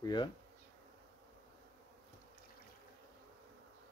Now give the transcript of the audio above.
Ya.